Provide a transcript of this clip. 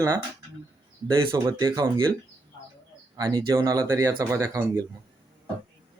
ना, दहीसोबत ते खाऊन घेईल आणि जेवणाला तरी या चपात्या खाऊन घेईल मग.